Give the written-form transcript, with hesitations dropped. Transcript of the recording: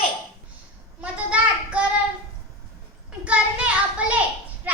मतदान करणे आपले.